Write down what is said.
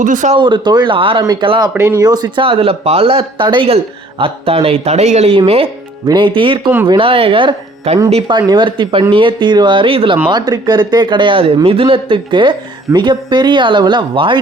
புதுசாக ஒரு தொழில் ஆரம்பிக்கலாம் அப்படின்னு யோசிச்சா அதில் பல தடைகள், அத்தனை தடைகளையுமே வினை தீர்க்கும் விநாயகர் கண்டிப்பாக நிவர்த்தி பண்ணியே தீருவார். இதில் மாற்று கருத்தே கிடையாது. மிதுனத்துக்கு மிகப்பெரிய அளவில்